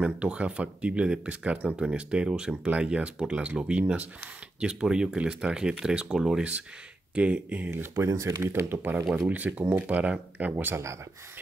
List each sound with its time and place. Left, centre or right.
0.0 s speech: right
7.4 s speech: right
7.9 s speech: right
8.4 s speech: right
9.3 s speech: right
10.5 s speech: right